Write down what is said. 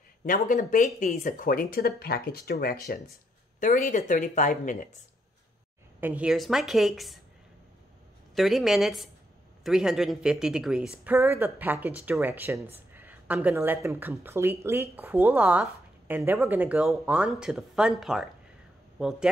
Now we're going to bake these according to the package directions, 30 to 35 minutes. And here's my cakes, 30 minutes, 350 degrees per the package directions. I'm going to let them completely cool off, and then we're going to go on to the fun part. We'll